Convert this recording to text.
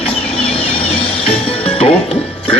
तो?